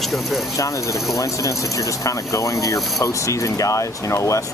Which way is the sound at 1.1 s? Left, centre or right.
Left.